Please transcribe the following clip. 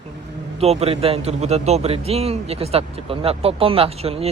Добрий день, тут буде добрий день, якось так, типу, пом'якче.